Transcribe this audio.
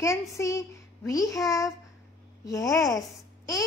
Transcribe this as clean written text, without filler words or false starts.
Can see we have, yes,